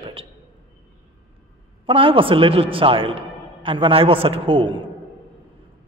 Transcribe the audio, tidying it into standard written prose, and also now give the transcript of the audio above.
When I was a little child and when I was at home,